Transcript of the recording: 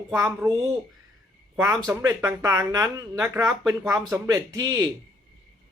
ความรู้ ความสำเร็จต่างๆนั้นนะครับ เป็นความสำเร็จที่